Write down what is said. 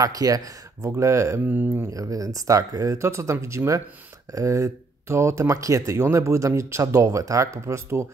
Takie w ogóle, więc tak, to co tam widzimy, to te makiety i one były dla mnie czadowe, tak? Po prostu.